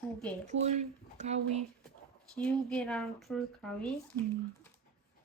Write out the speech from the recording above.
두 개. 풀, 가위. 지우개랑 풀 가위.